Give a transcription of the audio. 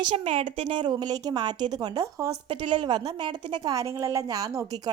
ശേഷം മേഡത്തിനെ റൂമിലേക്ക് മാറ്റിയത് കൊണ്ട് ഹോസ്പിറ്റലിൽ വന്ന് മേഡത്തിന്റെ കാര്യങ്ങളെല്ലാം ഞാൻ നോക്കിക്കോളാം.